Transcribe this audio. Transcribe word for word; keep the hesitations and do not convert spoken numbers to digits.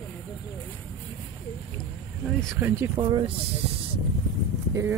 Nice Kranji Forest area.